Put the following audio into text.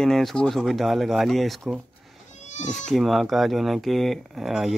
ने सुबह सुबह दाल लगा लिया इसको। इसकी माँ का जो है कि ये।